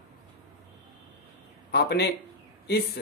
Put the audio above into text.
आपने इस।